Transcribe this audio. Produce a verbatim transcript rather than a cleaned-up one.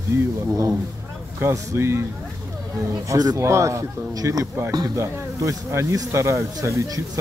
Там, козы, э, осла, Черепахи там. Черепахи, да. То есть они стараются лечиться.